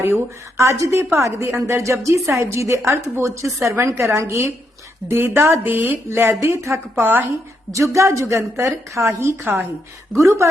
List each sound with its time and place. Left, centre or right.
0.0 s a woman's voice: right
6.1 s speech: right
7.0 s a woman's voice: right
7.7 s a woman's voice: right